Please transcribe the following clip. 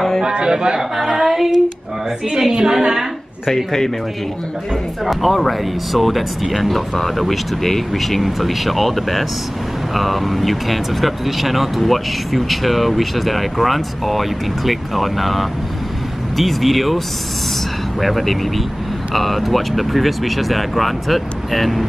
Bye. 谢谢你们啊。可以可以，没问题。 Alrighty, so that's the end of the wish today. Wishing Felicia all the best. You can subscribe to this channel to watch future wishes that I grant, or you can click on these videos, wherever they may be, to watch the previous wishes that I granted. And